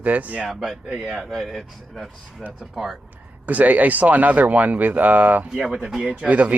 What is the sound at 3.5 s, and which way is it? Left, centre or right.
Speech, right.